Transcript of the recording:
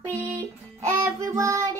Everybody.